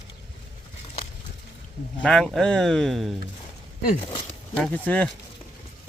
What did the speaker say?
นั่ง เออ นั่งซื่อๆ